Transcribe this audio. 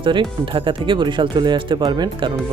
ঢাকা থেকে বরিশাল চলে আসতে পারবেন, কারণ।